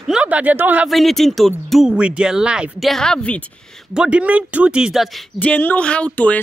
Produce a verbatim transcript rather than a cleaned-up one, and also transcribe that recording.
Not that they don't have anything to do with their life, they have it. But the main truth is that they know how to.